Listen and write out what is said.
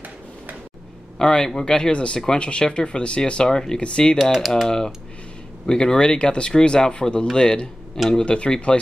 All right, what we've got here is a sequential shifter for the CSR. You can see that we already got the screws out for the lid, and with the three